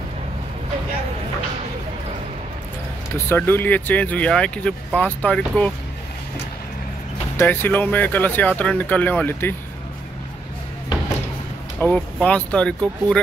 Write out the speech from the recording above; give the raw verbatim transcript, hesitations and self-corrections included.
तो शेड्यूल ये चेंज हुआ है कि जो पाँच तारीख को तहसीलों में कलश यात्रा निकलने वाली थी, और वो पाँच तारीख को पूरे।